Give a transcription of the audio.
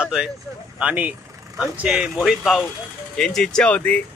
जातोय आणि आमचे मोहित भाऊ यांची इच्छा होती.